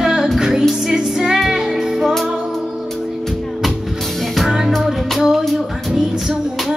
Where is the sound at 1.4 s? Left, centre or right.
Centre.